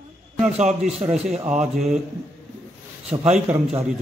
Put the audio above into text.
साहब, जिस तरह से आज सफाई कर्मचारी।